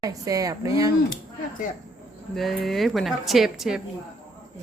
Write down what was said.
แซ่บหรือยัง แซ่บ เด้อพุ่นน่ะเชฟเชฟ